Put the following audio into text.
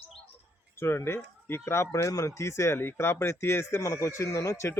చూడండి, ఈ క్రాప్ అనేది మనం తీసేయాలి. ఈ క్రాప్ అనేది తీసేస్తే మనకు వచ్చిందను చెట్టు.